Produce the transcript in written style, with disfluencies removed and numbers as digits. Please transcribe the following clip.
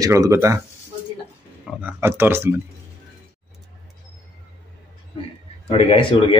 ಗೊತ್ತಾ? ಗೊತ್ತಿಲ್ಲ. ಹೌದಾ? ಅದು ತೋರಿಸ್ತೀನಿ ಬನ್ನಿ. ನೋಡಿ ಗಾಯ್ಸ್, ಇವಳಿಗೆ.